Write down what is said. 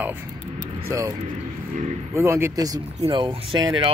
Off. So we're gonna get this, you know, sanded off.